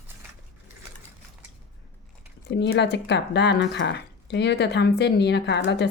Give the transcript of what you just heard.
ทีนี้เราจะกลับด้านนะคะ ทีนี้เราจะทำเส้นนี้นะคะ เราจะ